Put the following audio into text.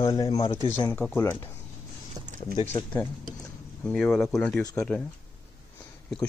वाले मारुति ज़ेन का कूलेंट आप देख सकते हैं, हम ये वाला कूलेंट यूज़ कर रहे हैं। ये कुछ।